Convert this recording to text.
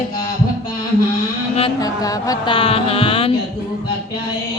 กาภัตตาหาร ภัตตาภัตตาหาร จตุปัจจัย